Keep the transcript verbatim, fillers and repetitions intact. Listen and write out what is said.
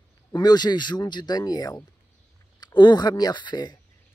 O meu jejum de Daniel. Honra minha fé.